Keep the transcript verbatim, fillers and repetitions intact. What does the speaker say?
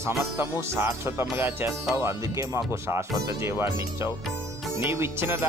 సమస్తము శాశ్వతముగా చేస్తావు. అందుకే మాకు శాశ్వత జీవాన్ని ఇచ్చావు. నీవు ఇచ్చిన.